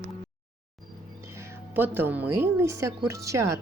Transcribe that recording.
Потомилися курчата.